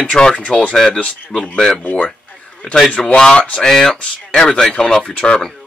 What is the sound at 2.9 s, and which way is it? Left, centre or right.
Speech, centre.